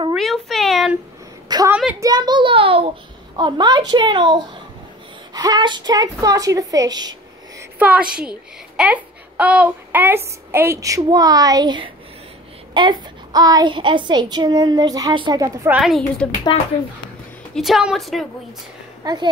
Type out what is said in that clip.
A real fan, comment down below on my channel, hashtag Foshy the Fish. Foshy. Foshy Fish. And then there's a hashtag at the front. I need to use the bathroom. You tell them what to do, Gweeds. Okay.